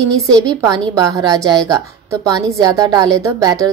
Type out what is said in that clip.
चीनी से भी पानी बाहर आ जाएगा। तो पानी ज़्यादा डाले तो बैटर।